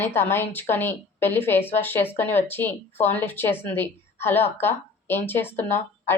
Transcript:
తమాయించుకొని వెళ్ళి face wash చేసుకొని వచ్చి ఫోన్ లిఫ్ట్ చేసింది. హలో అక్క, ఏం చేస్తున్నావు?